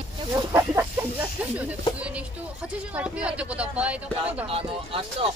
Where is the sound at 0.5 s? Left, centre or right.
Centre.